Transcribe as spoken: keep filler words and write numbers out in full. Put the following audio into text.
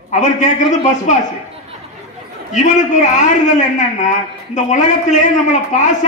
அவர் கேட்கறது bus pass. இவனுக்கு ஒரு ஆறுதல் என்னன்னா, இந்த உலகத்திலேயே நம்மளை பாஸ்.